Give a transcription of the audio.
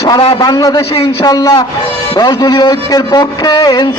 সারা বাংলাদেশে ইনশাল্লাহ 10 দলীয় ঐক্যের পক্ষে।